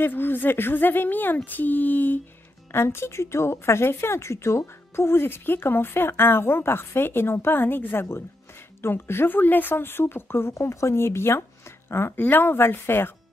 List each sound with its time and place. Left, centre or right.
0.0 s a woman's voice: left
2.7 s speech: left
12.2 s speech: left